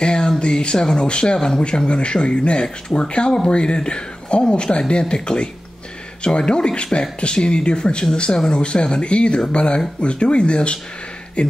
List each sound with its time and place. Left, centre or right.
0.0 s speech: left